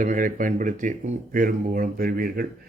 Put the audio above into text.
திறமைகளை பயன்படுத்தி பேரும் புகழும் பெறுவீர்கள்.